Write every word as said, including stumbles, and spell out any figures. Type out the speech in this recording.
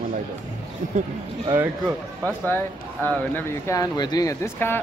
Like that. All right, cool. Pass by uh, whenever you can. We're doing a discount.